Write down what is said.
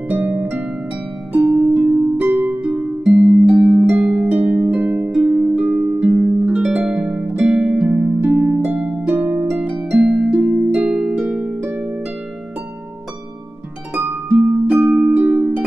(no speech)